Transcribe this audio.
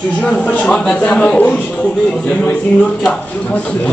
Je te jure, une fois, je suis rentré tellement haut, j'ai trouvé une autre carte.